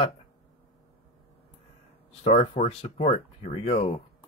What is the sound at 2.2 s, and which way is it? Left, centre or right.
Speech, left.